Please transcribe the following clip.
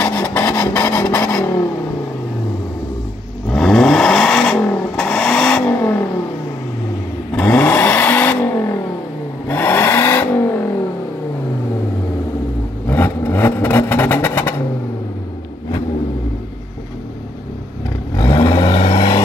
(no speech)